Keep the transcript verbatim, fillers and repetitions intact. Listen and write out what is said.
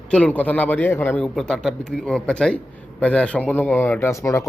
চলুন কথা না বাড়িয়ে এখন আমি উপরে তারটা বিক্রি পেঁচাই, পেঁচায় সম্পূর্ণ ট্রান্সফর্মারটা।